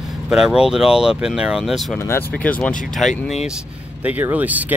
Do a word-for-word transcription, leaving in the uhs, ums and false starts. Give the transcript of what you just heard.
But I rolled it all up in there on this one, and that's because once you tighten these, they get really sketchy.